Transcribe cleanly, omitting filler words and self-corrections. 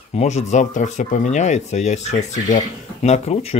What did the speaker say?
Может, завтра все поменяется. Я сейчас себя накручу.